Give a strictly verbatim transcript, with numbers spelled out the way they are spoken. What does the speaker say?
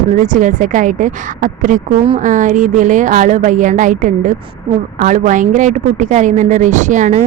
ചികിത്സക്കായിട്ട്. അത്രയ്ക്കും രീതിയിൽ ആൾ വയ്യാണ്ടായിട്ടുണ്ട്. ആൾ ഭയങ്കരമായിട്ട് പൊട്ടിക്കരയുന്നുണ്ട്. ഋഷിയാണ്.